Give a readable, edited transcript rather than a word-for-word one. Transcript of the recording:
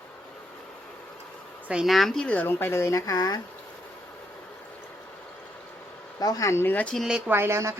ใส่น้ำที่เหลือลงไปเลยนะคะ เราหั่นเนื้อชิ้นเล็กไว้แล้วนะคะ